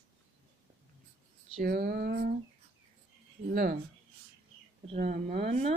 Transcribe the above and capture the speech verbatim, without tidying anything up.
च ल Raman.